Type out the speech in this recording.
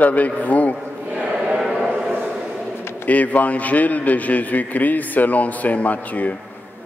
Avec vous. Évangile de Jésus-Christ selon saint Matthieu.